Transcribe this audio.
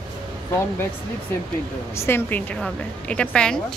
Front back sleeve same প্রিন্টের হবে। Same প্রিন্টের হবে। এটা প্যান্ট।